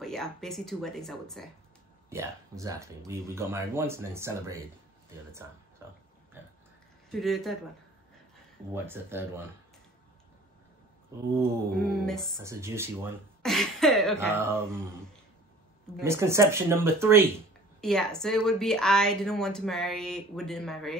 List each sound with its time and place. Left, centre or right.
0.0 s a woman's voice: centre
2.0 s speech: centre
7.1 s a woman's voice: centre
8.7 s speech: centre
11.9 s a woman's voice: centre
12.4 s speech: centre
13.4 s a sound: centre
14.1 s speech: centre
16.0 s speech: centre
17.7 s a woman's voice: centre